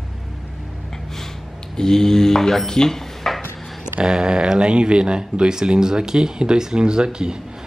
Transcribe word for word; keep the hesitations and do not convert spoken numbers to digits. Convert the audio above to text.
E aqui é, ela é em V, né? Dois cilindros aqui e dois cilindros aqui.